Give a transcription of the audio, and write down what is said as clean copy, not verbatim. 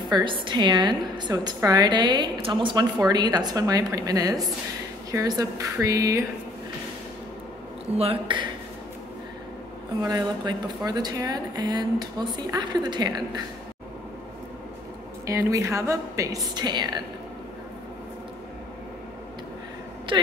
First tan, so it's Friday, it's almost 1:40, that's when my appointment is. Here's a pre-look of what I look like before the tan, and we'll see after the tan. And we have a base tan.